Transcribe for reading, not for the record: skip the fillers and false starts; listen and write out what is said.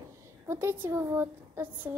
Вот эти вот.